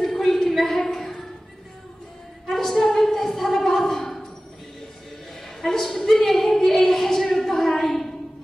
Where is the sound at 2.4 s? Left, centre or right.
Centre.